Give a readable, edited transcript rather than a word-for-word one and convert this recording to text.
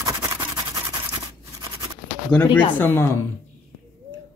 I'm gonna grate some.